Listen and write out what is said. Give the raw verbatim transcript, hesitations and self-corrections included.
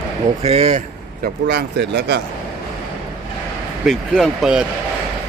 โอเค จับคู่ล่างเสร็จแล้วก็ ปิดเครื่องเปิด